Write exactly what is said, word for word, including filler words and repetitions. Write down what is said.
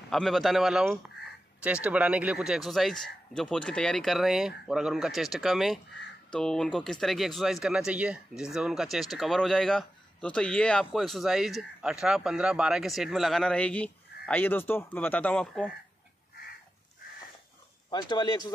अब मैं बताने वाला हूँ चेस्ट बढ़ाने के लिए कुछ एक्सरसाइज, जो फौज की तैयारी कर रहे हैं और अगर उनका चेस्ट कम है तो उनको किस तरह की एक्सरसाइज करना चाहिए जिससे उनका चेस्ट कवर हो जाएगा। दोस्तों ये आपको एक्सरसाइज अठारह पंद्रह बारह के सेट में लगाना रहेगी। आइए दोस्तों मैं बताता हूँ आपको। फर्स्ट वाली एक्सरसाइज।